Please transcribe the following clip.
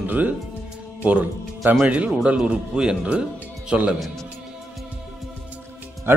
என்று பொருள். தமிழில் உடல் உறுப்பு என்று சொல்ல வேண்டும்.